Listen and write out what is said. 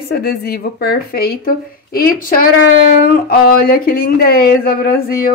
Esse adesivo perfeito. E tcharam! Olha que lindeza, Brasil!